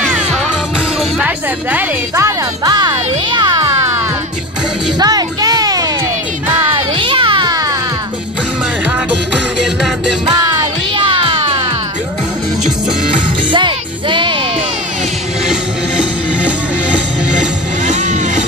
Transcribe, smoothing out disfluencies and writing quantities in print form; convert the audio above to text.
말씀드리자면 말이야. 솔직히 말이야. 말하고픈 게 난데 말이야. 섹시.